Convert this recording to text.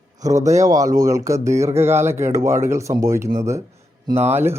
ഹൃദയവാൽവുകൾക്ക് ദീർഘകാല കേടുപാടുകൾ സംഭവിക്കുന്നത് 4.